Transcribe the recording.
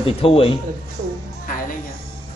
ទី2អី ហើយនេះ។